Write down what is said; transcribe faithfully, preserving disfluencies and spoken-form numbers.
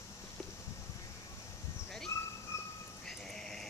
Ready? Ready.